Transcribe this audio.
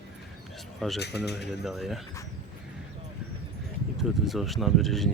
Зараз покажу, як воно виглядає. І тут вздовж набережні.